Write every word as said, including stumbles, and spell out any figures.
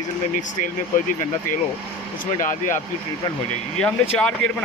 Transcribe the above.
Diesel में, mix तेल में, कोई भी गंदा तेल हो उसमें डाल दिया, आपकी ट्रीटमेंट हो जाएगी। ये हमने चार गियर बना।